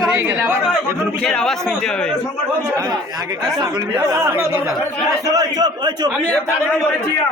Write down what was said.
মুখের আওয়াজ শুনতে হবে। আমি।